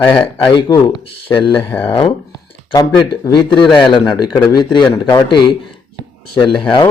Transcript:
IQOO shall have complete V3 రాయాలన్నాడు. ఇక్కడ V3 అన్నాడు కాబట్టి షెల్ have.